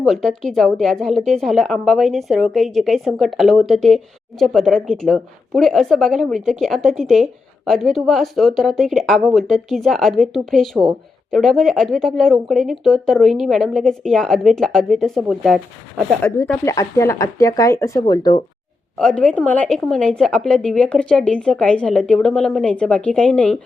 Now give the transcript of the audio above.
बोलतात की जाऊ द्या, झालं ते झालं. अंबाबाईने सर्व काही जे काही संकट आलं होतं ते त्यांच्या पदरात घेतलं. पुढे असं बघायला मिळतं की आता तिथे अद्वैत उभा असतो, तर आता इकडे आबा बोलतात की जा अद्वैत, तू फ्रेश हो. तेवढ्यामध्ये अद्वैत आपल्या रूमकडे निघतो, तर रोहिणी मॅडम लगेच या अद्वैतला अद्वैत असं बोलतात. आता अद्वैत आपल्या आत्याला आत्या काय असं बोलतो. अद्वैत, मला एक म्हणायचं, आपल्या दिव्याकरच्या डीलचं काय झालं तेवढं मला म्हणायचं, बाकी काही नाही.